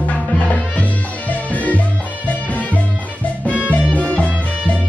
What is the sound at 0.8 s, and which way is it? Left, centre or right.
Music, left.